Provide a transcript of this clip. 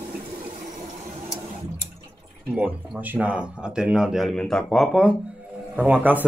Bun, mașina a terminat de alimentat cu apă. Acum, ca să